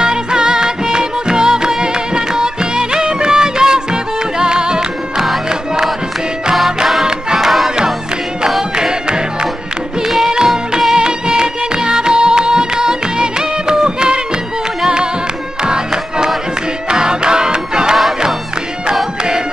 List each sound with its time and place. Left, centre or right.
0.0 s music: right
7.3 s music: centre
8.7 s music: right
15.6 s music: right